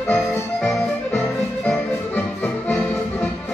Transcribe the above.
(no speech)